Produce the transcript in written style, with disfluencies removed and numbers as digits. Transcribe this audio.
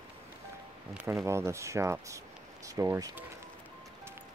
In front of all the shops, stores.